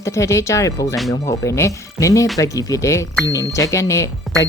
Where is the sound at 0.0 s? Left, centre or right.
Centre.